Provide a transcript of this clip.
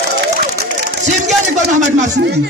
Si mgeni kwenu Ahmad Masudi.